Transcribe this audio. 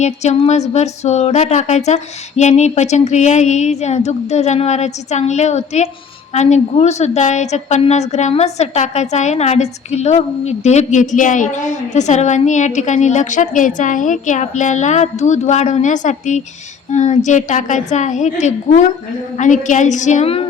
एक चम्मचभर सोडा टाकायचा, यांनी पचनक्रिया ही दुग्ध जनावराची चांगले होते. आणि गूळसुद्धा याच्यात 50 ग्रॅमच टाकायचा आहे आणि 2.5 किलो ढेप घेतली आहे. तर सर्वांनी या ठिकाणी लक्षात घ्यायचं आहे की आपल्याला दूध वाढवण्यासाठी जे टाकायचं आहे ते गूळ आणि कॅल्शियम.